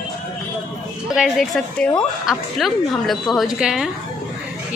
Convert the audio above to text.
तो गाइस देख सकते हो आप लोग, हम लोग पहुंच गए हैं।